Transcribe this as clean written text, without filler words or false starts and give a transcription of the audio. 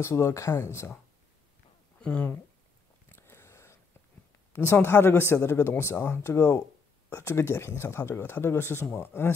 速的看一下，你像他这个写的这个东西啊，这个点评一下，他这个是什么？